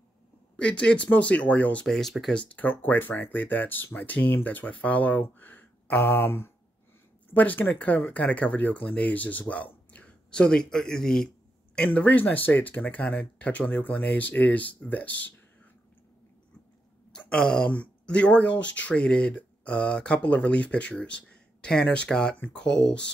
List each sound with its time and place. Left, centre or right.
0.6 s speech: centre
1.9 s speech: centre
2.3 s speech: centre
17.1 s speech: centre